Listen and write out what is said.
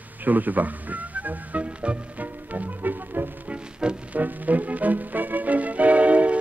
Zullen ze wachten.